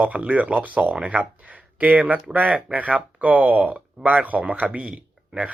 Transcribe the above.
อบคัดเลือกรอบ2นะครับเกมนัดแรกนะครับก็บ้านของมาคาบี้นะ